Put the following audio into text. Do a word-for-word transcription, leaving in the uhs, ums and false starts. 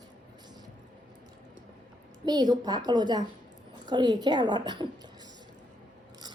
มีทุกผักก็รู้จ้ะ ก็รีแค่รอท